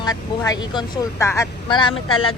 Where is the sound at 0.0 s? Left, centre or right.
Centre.